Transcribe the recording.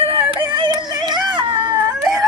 இல்லையா?